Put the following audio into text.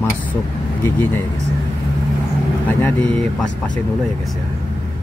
Masuk giginya ya guys ya. Makanya dipas-pasin dulu ya guys ya.